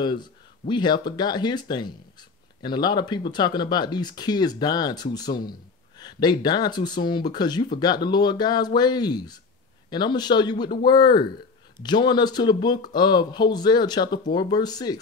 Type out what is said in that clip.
We have forgot his things. And a lot of people talking about these kids dying too soon. They dying too soon because you forgot the Lord God's ways. And I'm going to show you with the word. Join us to the book of Hosea chapter 4, verse 6.